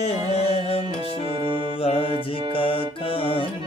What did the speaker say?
हैं हम शुरू आज का काम।